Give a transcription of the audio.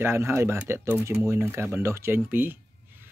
ច្រើនហើយ បាទ តាក់ទងជាមួយនឹងការបណ្ដុះចេញពី